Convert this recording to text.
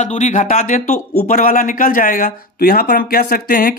दूरी घटा दे तो ऊपर वाला निकल जाएगा। तो यहां पर हम कह सकते हैं।